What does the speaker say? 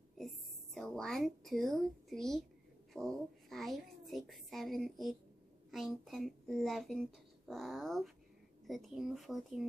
So 1, 2, 3, 4, 5, 6, 7, 8, 9, 10, 11, 12, 13, 14.